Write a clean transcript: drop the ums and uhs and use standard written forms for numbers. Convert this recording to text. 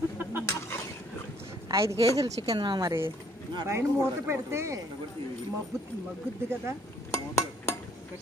5 కేజీలు చికెన్ మరి. పైన మూత పెడితే మగ్గుద్ది కదా.